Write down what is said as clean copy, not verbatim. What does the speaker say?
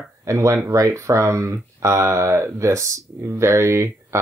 and went right from this very